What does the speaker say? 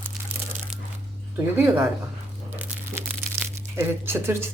Duyuluyor galiba. Evet, çıtır çıtır.